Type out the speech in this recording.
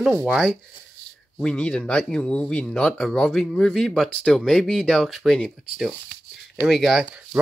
Don't know why we need a Nightwing movie, not a Robin movie, but still, maybe they'll explain it, but still. Anyway, guys,